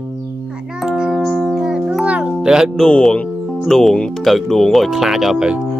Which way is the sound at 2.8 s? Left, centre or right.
Centre.